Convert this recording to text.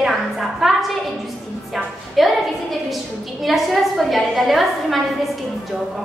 Speranza, pace e giustizia. E ora che siete cresciuti, mi lascerò sfogliare dalle vostre mani fresche di gioco.